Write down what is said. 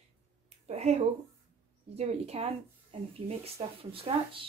But hey ho, you do what you can, and if you make stuff from scratch,